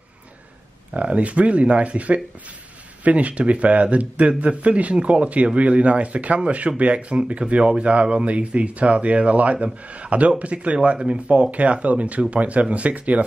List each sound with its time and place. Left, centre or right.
1.0 s speech: right